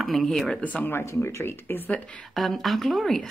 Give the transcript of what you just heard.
Happening here at the Songwriting Retreat is that our glorious